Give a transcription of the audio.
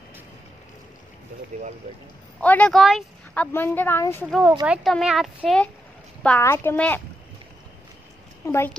और गाइस अब मंदिर आना शुरू हो गए, तो मैं आपसे बाद में। बल्कि।